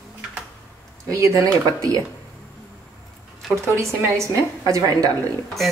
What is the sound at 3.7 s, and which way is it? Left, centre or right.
Speech, right.